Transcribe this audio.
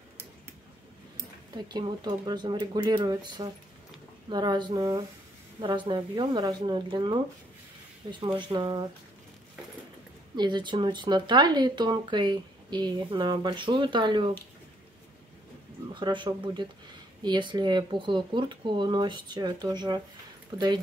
Таким вот образом регулируется на разный объем, на разную длину. То есть можно и затянуть на талии тонкой, и на большую талию хорошо будет. И если пухлую куртку носить, тоже подойдет.